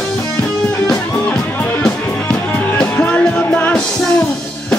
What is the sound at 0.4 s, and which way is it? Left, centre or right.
Music, centre.